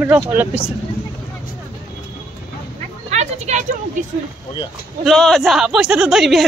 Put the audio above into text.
ৰ অলপ পিছত। ल जा, পইচাটো তই দিবি।